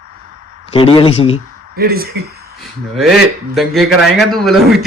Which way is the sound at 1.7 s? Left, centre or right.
Right.